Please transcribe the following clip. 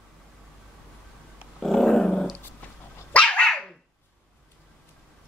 (no speech)